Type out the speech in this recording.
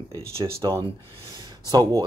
It's just on saltwater.